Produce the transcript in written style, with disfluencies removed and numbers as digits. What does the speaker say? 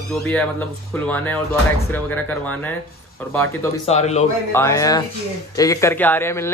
जो भी है मतलब उसको खुलवाना है और दोबारा एक्सरे वगैरह करवाना है। और बाकी तो अभी सारे लोग आए हैं, एक एक करके आ रहे हैं मिलने।